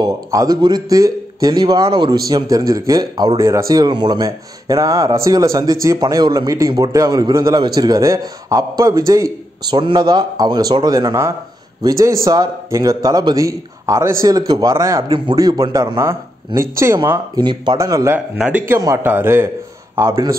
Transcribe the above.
அது குறித்து தெளிவான ஒரு விஷயம் தெரிஞ்சிருக்கு அவருடைய ரசிகர்கள் மூலமே. ஏன்னா ரசிகர்களை சந்தித்து பனையூரில் மீட்டிங் போட்டு அவங்களுக்கு விருந்தெல்லாம் வச்சிருக்காரு. அப்போ விஜய் சொன்னதா அவங்க சொல்கிறது என்னன்னா, விஜய் சார் எங்கள் தளபதி அரசியலுக்கு வரேன் அப்படின்னு முடிவு பண்ணிட்டாருன்னா நிச்சயமாக இனி படங்களில் நடிக்க மாட்டார் அப்படின்னு.